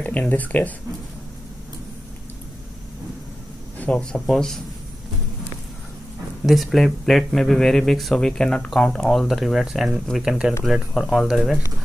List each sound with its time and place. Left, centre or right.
0.0 s speech: left
3.7 s speech: centre
6.4 s speech: centre